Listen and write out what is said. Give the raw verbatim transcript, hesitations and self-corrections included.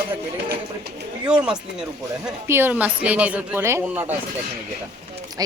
থাকবে, এটা কিন্তু একেবারে পিওর মাসলিনের উপরে, হ্যাঁ। পিওর মাসলিনের উপরে। ওড়নাটা আছে দেখেন এই যেটা।